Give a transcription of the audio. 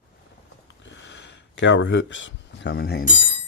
Caliber hooks come in handy.